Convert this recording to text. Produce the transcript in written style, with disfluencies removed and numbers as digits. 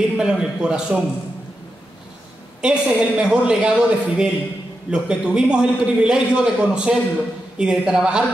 En el corazón. Ese es el mejor legado de Fidel. Los que tuvimos el privilegio de conocerlo y de trabajar.